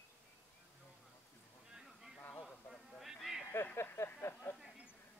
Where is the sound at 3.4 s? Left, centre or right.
Left.